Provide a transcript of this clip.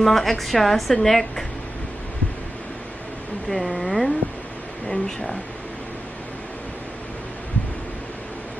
Mga extra sa neck. And then, ayan siya.